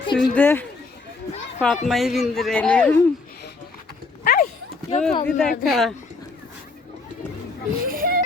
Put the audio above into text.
Şimdi Fatma'yı bindirelim. Ay, Dur bir dakika.